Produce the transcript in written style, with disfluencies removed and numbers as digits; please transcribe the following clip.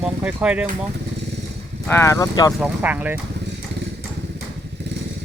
มองค่อยๆเรื่องมอง รถจอดสองฝั่งเลย